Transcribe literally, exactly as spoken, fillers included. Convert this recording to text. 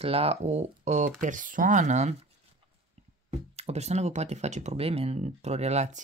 La o, o persoană. O persoană vă poate face probleme într-o relație.